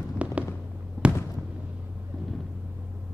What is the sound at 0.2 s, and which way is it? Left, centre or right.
Fireworks, centre.